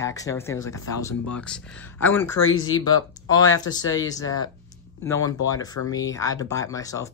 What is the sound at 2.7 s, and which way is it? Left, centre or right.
Speech, centre.